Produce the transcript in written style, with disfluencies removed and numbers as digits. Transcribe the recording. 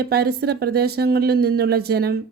പരിസര പ്രദേശങ്ങളിലും നിന്നുള്ള ജനം.